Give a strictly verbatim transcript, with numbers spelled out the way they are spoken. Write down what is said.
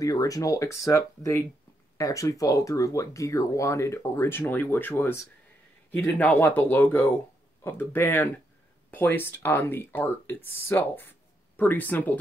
The original, except they actually followed through with what Giger wanted originally, which was he did not want the logo of the band placed on the art itself. Pretty simple.